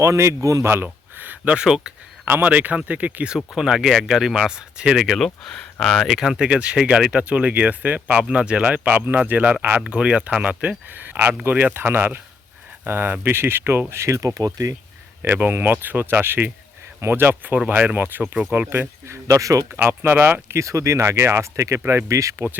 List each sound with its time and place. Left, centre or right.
0.0 s speech: right
0.6 s a sound: right
1.5 s speech: centre
2.2 s speech: right
3.2 s speech: centre
5.1 s speech: centre
6.1 s speech: centre; by 9.8 s right
9.8 s speech: centre
10.9 s speech: right
14.2 s speech: right
15.2 s speech: right
18.7 s speech: right
19.7 s speech: right